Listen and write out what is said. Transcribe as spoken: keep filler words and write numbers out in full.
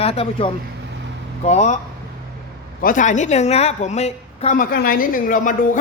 นะท่านผู้ชม ขอ ขอถ่ายนิดนึงนะฮะผมไม่เข้ามาข้างในนิดนึงเรามาดู